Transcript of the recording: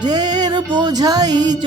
বোঝাই।